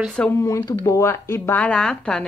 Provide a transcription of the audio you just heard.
Versão muito boa e barata, né?